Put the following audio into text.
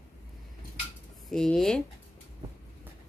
See?